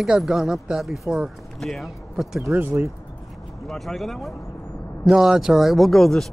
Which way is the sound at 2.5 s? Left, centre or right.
Right.